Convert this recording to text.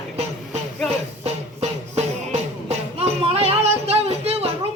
நான் மலையாளத்தை விட்டு வரும்.